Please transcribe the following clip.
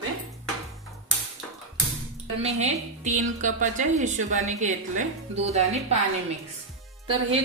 तर मी हे 3 कपाच्या हिशोबाने घेतलंय दूध आणि पाणी मिक्स. तर हे